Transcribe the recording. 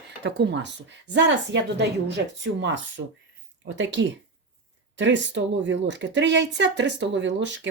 Таку масу. Зараз я додаю вже в цю масу отакі 3 столові ложки, 3 яйця, 3 столові ложки.